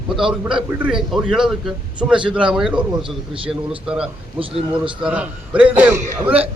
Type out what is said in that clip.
ಮತ್ತು ಅವ್ರಿಗೆ ಬಿಡಕ್ಕೆ ಬಿಡ್ರಿ. ಅವ್ರಿಗೆ ಹೇಳೋದಕ್ಕೆ ಸುಮ್ಮನೆ ಸಿದ್ದರಾಮಯ್ಯನವ್ರು ಹೋಲಿಸೋದು, ಕ್ರಿಶ್ಚಿಯನ್ ಹೋಲಿಸ್ತಾರ, ಮುಸ್ಲಿಂ ಹೋಲಿಸ್ತಾರ, ಬರೀ ಇದೇ ಇವ್ರು. ಅಂದರೆ.